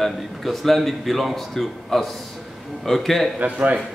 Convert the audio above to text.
Lambic, because Lambic belongs to us. Okay? That's right.